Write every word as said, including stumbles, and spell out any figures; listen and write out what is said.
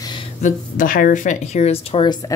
The, the Hierophant here is Taurus.